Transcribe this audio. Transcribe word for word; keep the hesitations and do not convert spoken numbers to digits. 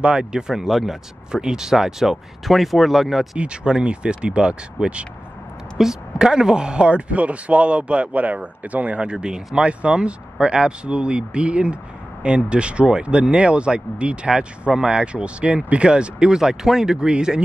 Buy different lug nuts for each side. So twenty-four lug nuts, each running me fifty bucks, which was kind of a hard pill to swallow, but whatever. It's only a hundred beans. My thumbs are absolutely beaten and destroyed. The nail is like detached from my actual skin because it was like twenty degrees and